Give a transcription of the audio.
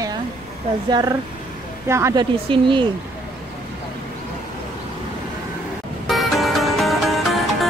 Ya, bazar yang ada di Xinyi.